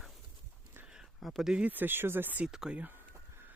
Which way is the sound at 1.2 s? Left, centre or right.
Centre.